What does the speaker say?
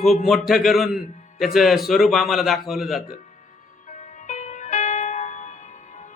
खूप मोठं करून त्याचं स्वरूप आम्हाला दाखवलं जातं.